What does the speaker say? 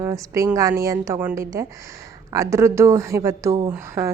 Spring onion ತೊಗೊಂಡಿದ್ದೆ, ಅದರದ್ದು ಇವತ್ತು.